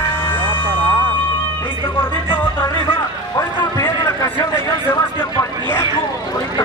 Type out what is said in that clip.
Listo, gordito, otra rifa. Ahorita me pidieron la canción de Joan Sebastián Pa'l Viejo. Ahorita.